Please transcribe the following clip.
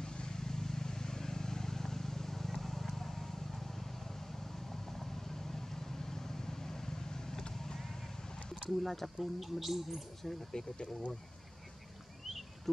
ទូឡាចាប់កូនមិនឌីទេ ពេលក៏ចិត្តអូយ។